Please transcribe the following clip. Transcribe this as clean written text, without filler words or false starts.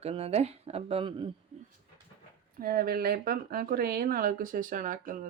ആക്കുന്നത്. അപ്പം വെള്ളയപ്പം കുറേ നാളുകൾക്ക് ശേഷമാണ് ആക്കുന്നത്.